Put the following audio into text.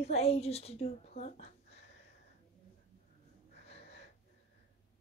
For ages to do a plait.